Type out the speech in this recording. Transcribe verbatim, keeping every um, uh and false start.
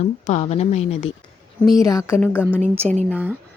పావనమైనది. మీ రాకను గమనించని నా.